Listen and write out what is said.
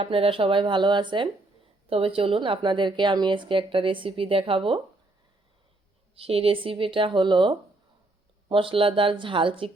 আপনারা সবাই ভালো আছেন। তবে চলুন আপনাদেরকে আমি আজকে একটা রেসিপি দেখাবো। সেই রেসিপিটা হলো মশলাদার ঝাল।